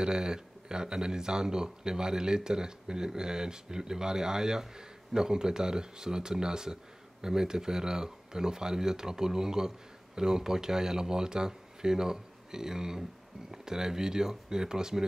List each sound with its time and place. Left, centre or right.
0.0 s speech: centre